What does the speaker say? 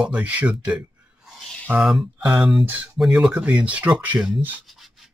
What they should do. And when you look at the instructions,